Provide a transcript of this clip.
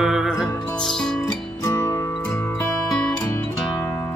Hurts.